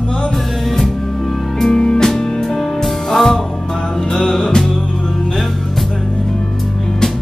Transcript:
Money, all my love and everything.